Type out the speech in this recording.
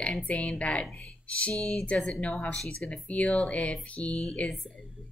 And saying that she doesn't know how she's going to feel if he is